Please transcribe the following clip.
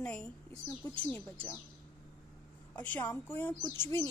नहीं, इसमें कुछ नहीं बचा। और शाम को यहाँ कुछ भी नहीं।